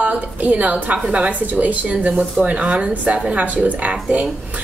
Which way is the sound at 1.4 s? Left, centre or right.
Right.